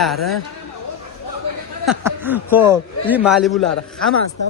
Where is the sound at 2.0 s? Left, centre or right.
Centre.